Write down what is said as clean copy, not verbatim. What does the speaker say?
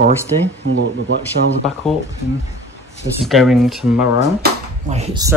Foresty. Look, the black shelves are back up. And this is going tomorrow. Like, it's so